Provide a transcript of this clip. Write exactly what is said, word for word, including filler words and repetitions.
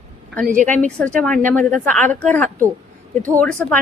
आणि जे काही मिक्सरच्या भांड्यामध्ये त्याचा अर्क राहतो ते थोडंसं पाणी.